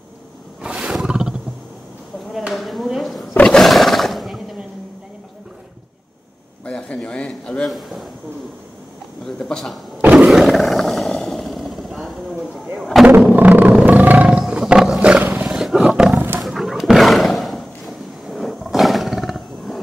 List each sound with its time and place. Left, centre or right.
0.6 s wild animals: centre
2.3 s speech: centre
3.3 s roar: centre
6.6 s a sound: centre
9.2 s a sound: centre
10.1 s roar: centre
12.7 s artillery fire: centre
13.2 s music: centre
14.4 s wild animals: centre
15.6 s roar: centre
16.3 s roaring cats: centre